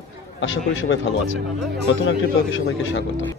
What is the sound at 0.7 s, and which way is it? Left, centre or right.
Speech, left.